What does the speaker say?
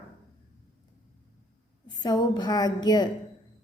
ಸೌಭಾಗ್ಯ.